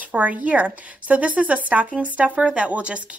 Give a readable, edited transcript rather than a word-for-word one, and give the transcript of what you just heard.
For a year. So this is a stocking stuffer that will just keep